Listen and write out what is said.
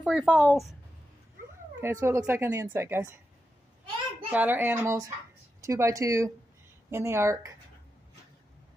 Before he falls. Okay, that's what it looks like on the inside, guys. Got our animals 2 by 2 in the ark.